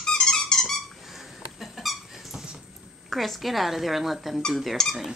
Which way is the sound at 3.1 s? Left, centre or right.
Centre.